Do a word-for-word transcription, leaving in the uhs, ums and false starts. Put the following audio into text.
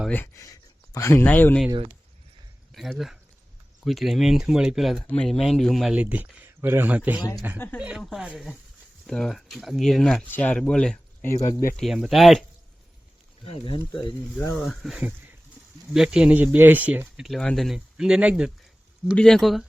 હવે પાણી ના એવું નહીં રહેવા. આ તો કૂતરી મેન સંભાળી. પેલા તો અમારી માંડવી ઉમાર લીધી વરમાં પહેલા. તો ગિરનાર ચાર બોલે, એ કાંઈક બેઠી એમ બતાડ. બેઠી નીચે બે છે એટલે વાંધો નહીં. અંદર નાખી દે, બુડી જાય કોકા.